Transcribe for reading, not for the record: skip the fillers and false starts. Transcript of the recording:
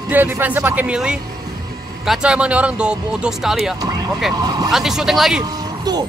Dia defense-nya pakai melee. Kacau emang nih orang bodoh sekali ya. Oke, anti shooting lagi. Tuh.